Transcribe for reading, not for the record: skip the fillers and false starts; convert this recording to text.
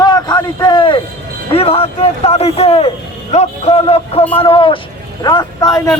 নোয়াখালীতে বিভাগের দাবিতে লক্ষ লক্ষ মানুষ রাস্তায় নেমে।